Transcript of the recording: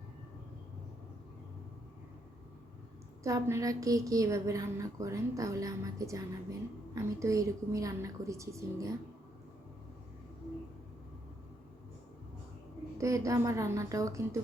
তো আপনারা কে কে এভাবে রান্না করেন তাহলে আমাকে জানাবেন। আমি তো এরকমই রান্না করি চিচিঙ্গা। তো এটা আমার রান্নাটাও কিন্তু।